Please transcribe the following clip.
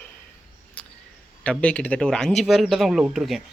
டப்பே கிட்டத்தட்ட ஒரு 5 பேர்கிட்ட தான் உள்ளே விட்ருக்கேன்.